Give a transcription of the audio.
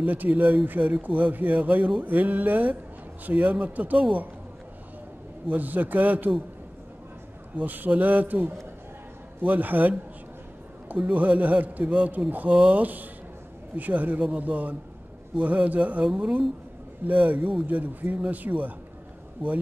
التي لا يشاركها فيها غيره إلا صيام التطوع، والزكاة والصلاة والحج كلها لها ارتباط خاص بشهر رمضان، وهذا أمر لا يوجد فيما سواه.